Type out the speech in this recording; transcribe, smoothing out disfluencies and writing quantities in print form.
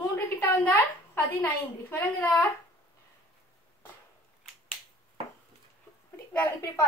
3 கிட்ட வந்தால் 15. விளங்குதா? இப்படி.